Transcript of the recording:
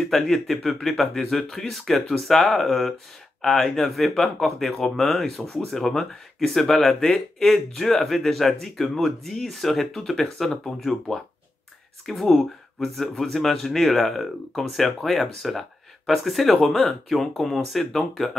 L'Italie était peuplée par des Étrusques, tout ça. Il n'y avait pas encore des Romains, ils sont fous ces Romains, qui se baladaient, et Dieu avait déjà dit que maudit serait toute personne pendue au bois. Est-ce que vous imaginez là, comme c'est incroyable cela? Parce que c'est les Romains qui ont commencé donc